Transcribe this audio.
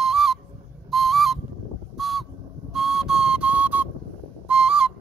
(no speech)